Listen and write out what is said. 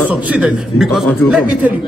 Succeeded because let me tell you.